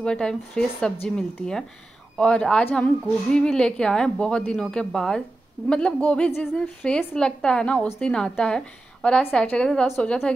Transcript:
सुबह time fresh सब्जी मिलती है। और आज हम गोभी भी लेके आए हैं बहुत दिनों के बाद। मतलब गोभी जिस दिन फ्रेश लगता है ना उस दिन आता है। और आज सैटरडे था, सोचा था।